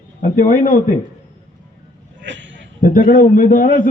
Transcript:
आणि तेव्हाही नव्हते, त्याच्याकडे उमेदवारच.